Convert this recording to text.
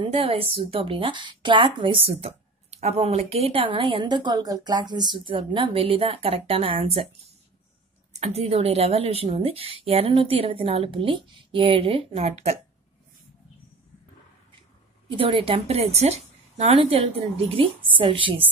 எந்த வைஸ் சுத்தம் அப்படின்னா கிளாக் வைஸ் சுத்தம். அப்போ உங்களை கேட்டாங்கன்னா எந்த கோள்கள் கிளாக் வைஸ் சுத்துது அப்படின்னா வெள்ளி தான் கரெக்டான ஆன்சர். அடுத்து இதோடைய ரெவல்யூஷன் வந்து 224.7 நாட்கள். இதோடைய டெம்பரேச்சர் 472 டிகிரி செல்சியஸ்.